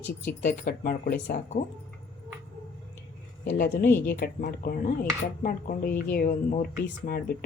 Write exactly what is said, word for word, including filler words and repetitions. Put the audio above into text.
ಚಿಕ್ಕ ಚಿಕ್ಕದಾಗಿ ಕಟ್ ಮಾಡ್ಕೊಳ್ಳಿ ಸಾಕು. ಎಲ್ಲದನ್ನು ಹೀಗೆ ಕಟ್ ಮಾಡ್ಕೊಳ್ಳೋಣ. ಈಗ ಕಟ್ ಮಾಡಿಕೊಂಡು ಹೀಗೆ ಒಂದು ಮೂರು ಪೀಸ್ ಮಾಡಿಬಿಟ್ಟು.